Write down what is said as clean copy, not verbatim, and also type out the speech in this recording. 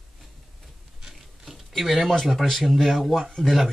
Y veremos la presión de agua de la